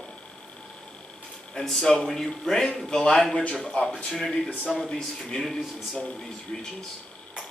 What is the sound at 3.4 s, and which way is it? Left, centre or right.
Speech, left.